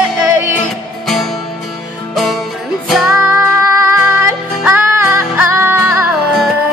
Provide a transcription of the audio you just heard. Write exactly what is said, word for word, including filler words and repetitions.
Oh, and I, I, I.